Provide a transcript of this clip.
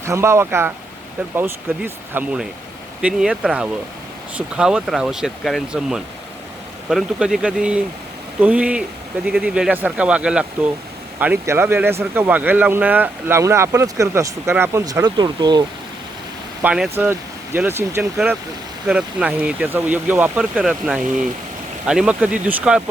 थांबावा का? तर पाऊस कधीच थांबू नये, त्यांनी येत राहावं, सुखावत राहावं शेतकऱ्यांचं मन. परंतु कधीकधी तोही कधीकधी वेड्यासारखा वागायला लागतो आणि त्याला वेड्यासारखं वागायला लावणं आपणच करत असतो, कारण आपण झाडं तोडतो, पाण्याचं जलसिंचन करत करत नाही, त्याचा योग्य वापर करत नाही आणि मग कधी दुष्काळ.